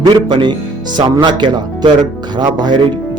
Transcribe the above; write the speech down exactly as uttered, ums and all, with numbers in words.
खंबीरपणे सामना केला तर घराबाहेरील.